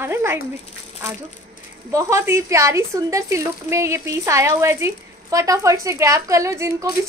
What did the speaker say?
आना लाइन में आ जाओ। बहुत ही प्यारी सुंदर सी लुक में ये पीस आया हुआ है जी। फटाफट से ग्रैब कर लो जिनको भी।